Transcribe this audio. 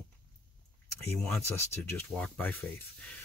He wants us to just walk by faith.